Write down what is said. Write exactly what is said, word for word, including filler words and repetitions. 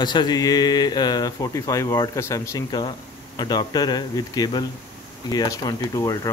अच्छा जी, ये forty five वाट का सैमसंग का अडाप्टर है विद केबल। ये S twenty two ultra.